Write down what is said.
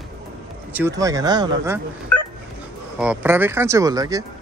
Ichi o'tmagan, ha, unaqa. Xo'p, пробег qancha bo'ldi, aka?